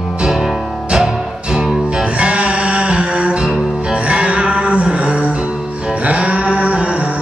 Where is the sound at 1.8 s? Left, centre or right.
Right.